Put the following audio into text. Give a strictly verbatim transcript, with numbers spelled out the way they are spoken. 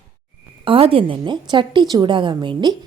ആദ്യം തന്നെ ചട്ടി ചൂടാകാൻ വേണ്ടി.